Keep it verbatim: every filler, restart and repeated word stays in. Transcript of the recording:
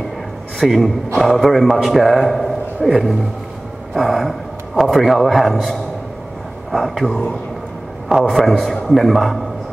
Seen uh, very much there in uh, offering our hands uh, to our friends Myanmar.